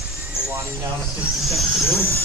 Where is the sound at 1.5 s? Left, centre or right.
Centre.